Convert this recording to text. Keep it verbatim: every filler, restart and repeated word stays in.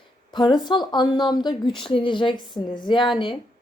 Parasal anlamda güçleneceksiniz. Yani.